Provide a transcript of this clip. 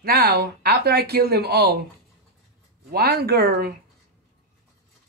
Now, after I killed them all, one girl.